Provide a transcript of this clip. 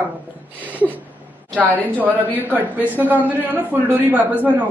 4 inch और अभी cut piece का काम तो नहीं है ना, फुल डोरी वापस बनाओ।